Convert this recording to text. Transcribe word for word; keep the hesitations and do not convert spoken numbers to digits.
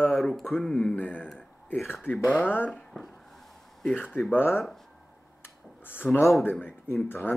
İhtibarukunne. İhtibar, ihtibar sınav demek, imtihan.